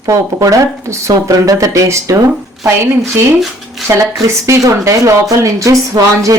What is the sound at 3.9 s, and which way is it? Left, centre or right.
Speech, right.